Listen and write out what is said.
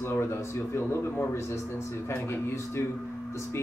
Slower though, so you'll feel a little bit more resistance, so you'll kind of get used to the speed.